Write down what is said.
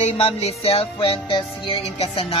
Ma'am Lisel Fuentes here in Casana.